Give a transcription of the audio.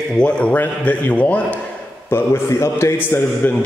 What rent that you want. But with the updates that have been